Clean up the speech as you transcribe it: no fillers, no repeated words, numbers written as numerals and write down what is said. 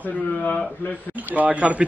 Þurfum við að hlaupa. Hvaða Carpe.